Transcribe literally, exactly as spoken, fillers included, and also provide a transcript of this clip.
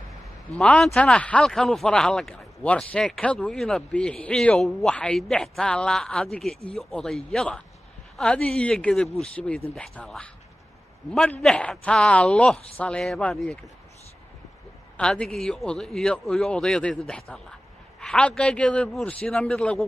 Maantana halkanuu faraha la galay. War sheekadu ina Biixiyo waxay dhex taallaa adiga iyo odayada, adi iyo Gadabuursi bay idin dhex taallaa. Ma dhex taallo Saleebaan iyo Gadabuursi, adiga iyo iyo iyo odayada idin dhex taallaa. Xaqa Gadabuursina mid lagu.